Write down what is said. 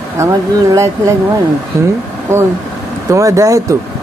আমার লাইফ লাগবে। হুম। কই? তোমায় দেয় তো।